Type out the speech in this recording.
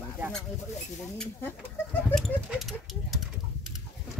พี่น้องเอ้ย บ่เอื้อยสิได้ยิน